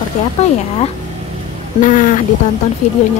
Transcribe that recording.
Seperti apa ya? Nah, ditonton videonya.